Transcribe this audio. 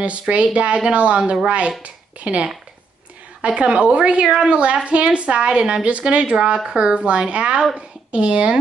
A straight diagonal on the right, connect. I come over here on the left-hand side and I'm just going to draw a curved line out, in.